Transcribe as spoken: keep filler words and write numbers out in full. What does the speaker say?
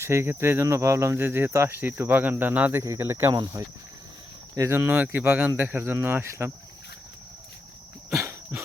সেই ক্ষেত্রে এই জন্য ভাবলাম যে যেহেতু আসছি একটু বাগানটা না দেখে গেলে কেমন হয়, এই জন্য আর কি বাগান দেখার জন্য আসলাম।